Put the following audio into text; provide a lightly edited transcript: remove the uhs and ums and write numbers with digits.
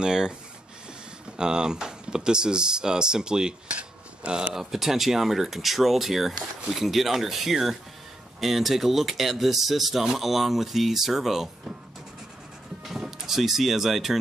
There. But this is simply potentiometer controlled here. We can get under here and take a look at this system along with the servo. So you see as I turn